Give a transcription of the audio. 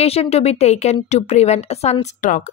To be taken to prevent sunstroke.